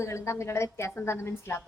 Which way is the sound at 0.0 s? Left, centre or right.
Left.